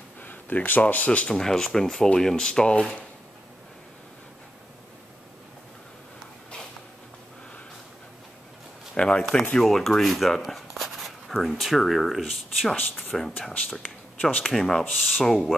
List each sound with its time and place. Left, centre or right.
0.2 s speech: left
1.3 s speech: centre
8.9 s speech: left
9.6 s speech: centre
13.1 s speech: centre
14.4 s speech: centre